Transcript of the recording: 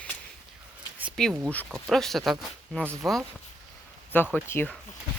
Співушка. Просто так назвав, захотів.